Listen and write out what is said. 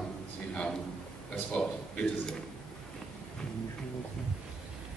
Sie haben das Wort. Bitte sehr.